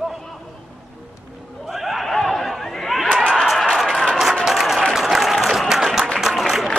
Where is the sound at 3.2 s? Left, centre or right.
Left.